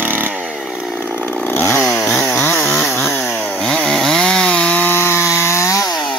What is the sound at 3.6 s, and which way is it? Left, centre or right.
Chainsaw, centre.